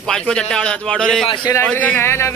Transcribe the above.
पांचवा छठा और सातवां ऑर्डर है। का नया नाम।